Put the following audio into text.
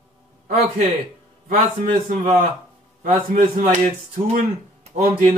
Okay, was müssen wir jetzt tun, um den